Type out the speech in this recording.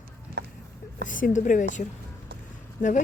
Всім добрий вечір. На